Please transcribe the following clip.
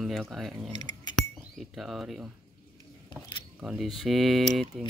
Ya kayaknya ini tidak ori om. Kondisi.